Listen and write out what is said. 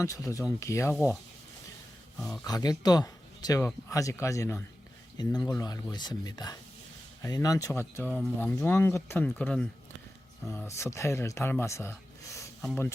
난초도 좀 귀하고 가격도 제법 아직까지는 있는 걸로 알고 있습니다. 이 난초가 좀 왕중왕 같은 그런 스타일을 닮아서 한번.